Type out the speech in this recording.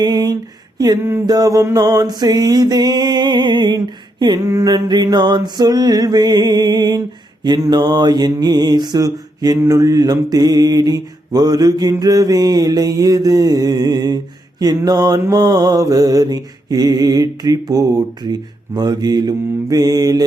எந்தவம் நான் செய்தேன், என் நன்றி நான் சொல்வேன். என் நாயன் இயேசு என்னுள்ளம் தேடி வருகின்ற வேளை இது. என் ஆன்மாவரை ஏற்றி போற்றி மகிழும் வேளை.